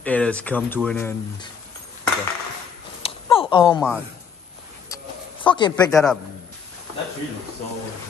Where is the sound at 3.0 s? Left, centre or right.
Centre.